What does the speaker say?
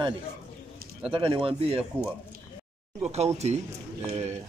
Nataka niwaambie ya kuwa Baringo County.